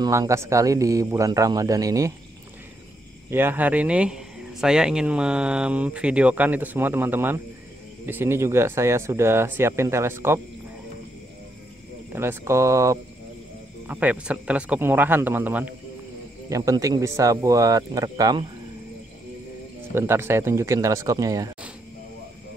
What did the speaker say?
Langka sekali di bulan Ramadan ini. Ya, hari ini saya ingin memvideokan itu semua teman-teman. Di sini juga saya sudah siapin teleskop. Teleskop apa ya? Teleskop murahan teman-teman. Yang penting bisa buat ngerekam. Sebentar saya tunjukin teleskopnya ya.